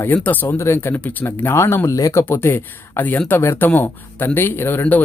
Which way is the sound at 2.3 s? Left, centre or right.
Left.